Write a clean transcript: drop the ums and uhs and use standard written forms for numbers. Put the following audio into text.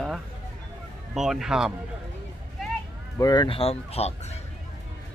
Burnham Park.